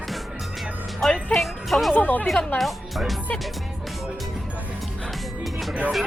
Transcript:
얼탱 겸손 어디 갔나요?